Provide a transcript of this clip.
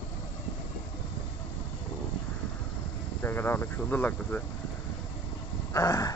জায়গাটা অনেক সুন্দর লাগতেছে।